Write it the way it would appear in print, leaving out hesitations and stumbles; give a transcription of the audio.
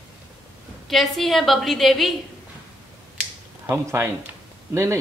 कैसी है बबली देवी? हम फाइन। नहीं।